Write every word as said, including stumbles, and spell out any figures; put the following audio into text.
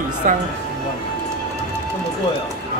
以上。这么贵啊？